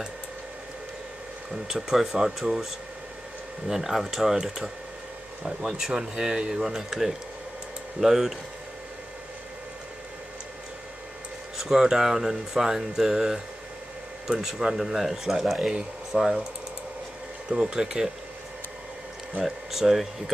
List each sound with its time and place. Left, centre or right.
1.5 s speech: centre
11.5 s speech: centre
17.5 s speech: centre
19.4 s speech: centre